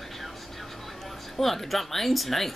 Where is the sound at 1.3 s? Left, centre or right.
Centre.